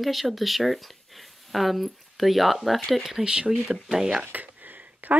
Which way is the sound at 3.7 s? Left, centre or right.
Centre.